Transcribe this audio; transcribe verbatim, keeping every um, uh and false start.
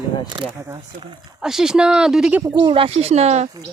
আসিস না, দুদিকে পুকুর, আসিস না।